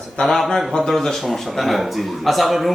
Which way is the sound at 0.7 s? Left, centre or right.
Centre.